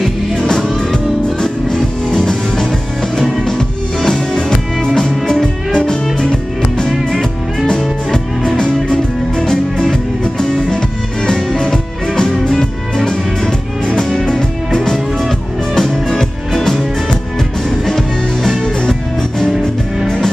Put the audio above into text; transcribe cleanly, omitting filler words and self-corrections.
(no speech)